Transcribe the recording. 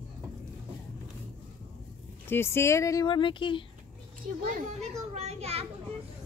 Do you see it anywhere, Mickey? Do you want me to go run and get apple juice?